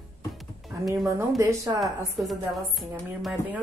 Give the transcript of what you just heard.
A minha irmã não deixa as coisas dela assim. A minha irmã é bem